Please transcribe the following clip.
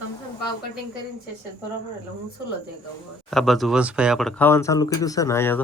પાવ cutting કરીને છે બરોબર, એટલે હું સુલો જઈ ગયું. આ બાજુ વંશભાઈ આપણે ખાવાનું ચાલુ કર્યું છે ને અહીંયા તો.